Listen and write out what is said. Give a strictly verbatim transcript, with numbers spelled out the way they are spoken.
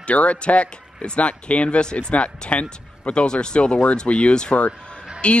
Duratec. It's not canvas, it's not tent, but those are still the words we use for easy.